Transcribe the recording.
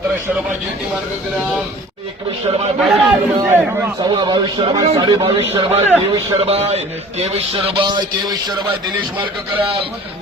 1700 रुपये, jetty mark करा. 2100 रुपये, 2200 रुपये, 22.25 रुपये, 22.5 रुपये, 2300 रुपये, 2300 रुपये, 2300 रुपये, दिनेश मार्क करा.